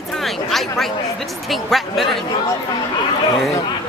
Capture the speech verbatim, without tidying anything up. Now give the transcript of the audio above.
Time I write, these bitches can't rap better than me. Yeah.